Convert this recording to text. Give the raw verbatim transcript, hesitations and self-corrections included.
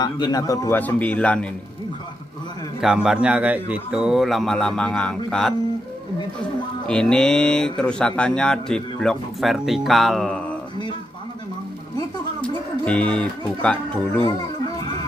In atau dua puluh sembilan ini. Gambarnya kayak gitu, lama-lama ngangkat. Ini kerusakannya di blok vertikal. Dibuka dulu.